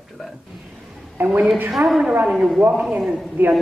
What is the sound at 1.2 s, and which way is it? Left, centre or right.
Speech, right.